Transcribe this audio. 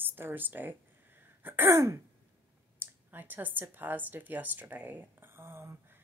Thursday. I tested positive yesterday.